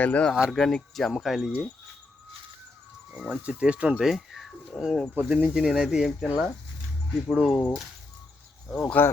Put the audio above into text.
Organic జామకాయలు ఇవి మంచి టేస్ట్ ఉంటాయి. పొద్దున్నుంచి నేనైతే ఏం తినలా. ఇప్పుడు ఒక.